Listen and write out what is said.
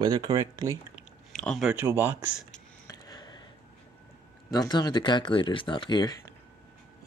Weather correctly on VirtualBox. Don't tell me the calculator's not here.